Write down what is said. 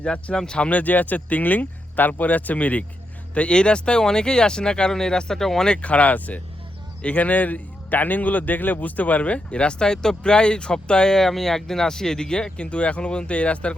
যাচ্ছিলাম, সামনে যে আছে তিংলিং, তারপরে আছে মিরিক। তো এই রাস্তায় অনেকেই আসে না, কারণ এই রাস্তাটা অনেক খাড়া আছে। এখানের টার্নিংগুলো দেখলে বুঝতে পারবে। এই রাস্তায় তো প্রায় সপ্তাহে আমি একদিন আসি এদিকে, কিন্তু এখনো পর্যন্ত এই রাস্তার